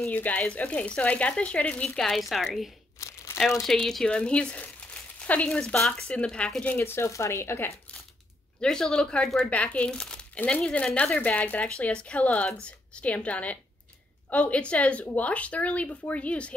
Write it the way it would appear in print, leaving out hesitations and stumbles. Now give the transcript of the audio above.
You guys. Okay, so I got the shredded wheat guy, sorry. I will show you to him. He's hugging this box in the packaging. It's so funny. Okay. There's a little cardboard backing, and then he's in another bag that actually has Kellogg's stamped on it. Oh, it says, wash thoroughly before use.